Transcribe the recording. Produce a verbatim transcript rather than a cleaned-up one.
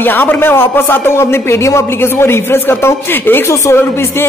यहाँ पर मैं वापस आता हूँ, अपने पेटीएम एप्लीकेशन को रिफ्रेश करता हूँ। एक सौ सोलह रुपीज थे।